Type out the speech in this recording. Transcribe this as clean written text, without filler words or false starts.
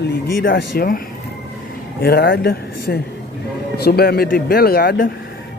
Likidasyon rad, se si w bezwen mete bèl rad.